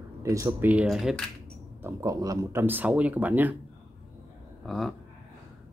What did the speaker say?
Trên Shopee hết tổng cộng là 160 nha các bạn nhé. Đó.